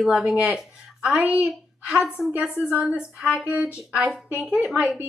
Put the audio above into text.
Loving it. I had some guesses on this package. I think it might be